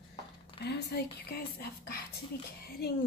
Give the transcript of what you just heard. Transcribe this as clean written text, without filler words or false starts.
And I was like, you guys have got to be kidding